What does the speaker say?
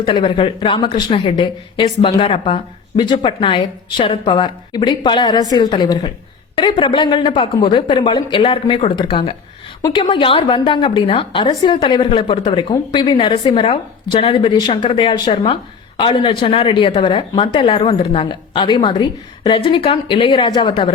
தலைவர்கள் ராமகிருஷ்ண ஹெக்டே, எஸ் பங்காரப்பா, பிஜு பட்நாயக், சரத் பவார், இப்படி பல அரசியல் தலைவர்கள். திரை பிரபலங்கள்னு பார்க்கும்போது பெரும்பாலும் எல்லாருக்குமே கொடுத்திருக்காங்க. முக்கியமா யார் வந்தாங்க அப்படின்னா அரசியல் தலைவர்களை பொறுத்த வரைக்கும் PV Narasimha Rao, ஜனாதிபதி சங்கர் தயாள் சர்மா, ஆளுநர் சென்னாரெட்டியை தவிர மத்த எல்லாரும் வந்திருந்தாங்க. அதே மாதிரி ரஜினிகாந்த், இளையராஜாவை தவிர